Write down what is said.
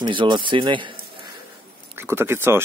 Izolacyjnej, tylko takie coś.